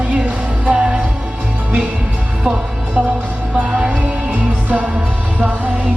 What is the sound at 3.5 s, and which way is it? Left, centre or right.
Music, right.